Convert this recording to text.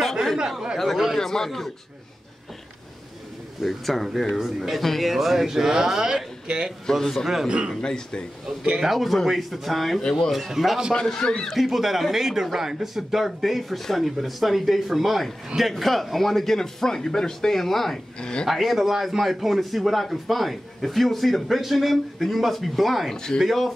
Look at my kicks. Big time, yeah, wasn't it? Alright. Okay. Brothers Grimm. A nice day. Okay. That was a waste of time. It was. Now I'm about to show these people that I made the rhyme. This is a dark day for Sunny, but a sunny day for mine. Get cut. I want to get in front. You better stay in line. I analyze my opponent, see what I can find. If you don't see the bitch in him, then you must be blind. They all